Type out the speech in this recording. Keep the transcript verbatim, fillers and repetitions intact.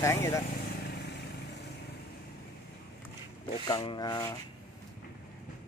Sáng vậy đó. Bộ cần uh,